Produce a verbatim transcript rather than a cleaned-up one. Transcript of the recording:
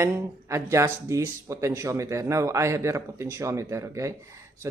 Adjust this potentiometer. Now I have here a potentiometer, okay? So